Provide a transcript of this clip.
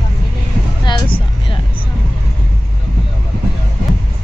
Radha Swami, Radha Swami.